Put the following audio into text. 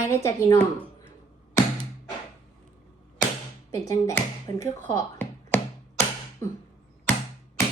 ได้จ้ะพี่น้อง เป็นจังไดเพิ่นคือเคาะ